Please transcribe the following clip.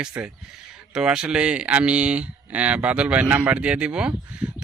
তো আসলে আমি বাদল ভাইয়ের নাম্বার দিয়ে দিব।